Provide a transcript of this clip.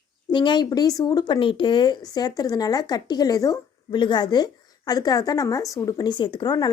நீங்கள் இப்படி சூடு பண்ணிவிட்டு சேர்த்துறதுனால கட்டிகள் எதுவும் விழுகாது. அதுக்காக தான் நம்ம சூடு பண்ணி சேர்த்துக்கிறோம். நல்லா.